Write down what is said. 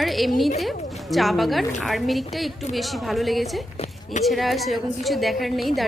আর এমনিতে চা বাগান আর মিরিকটাই একটু বেশি ভালো লেগেছে, এছাড়া সেরকম কিছু দেখার নেই।